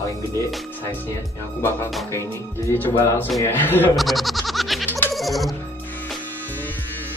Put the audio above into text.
Paling gede size-nya yang aku bakal pakai ini. Jadi coba langsung ya. Aduh.